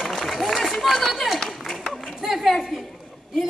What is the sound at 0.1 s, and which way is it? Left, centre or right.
Run, centre.